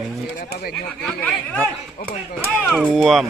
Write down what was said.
นี้ ครับ ท่วม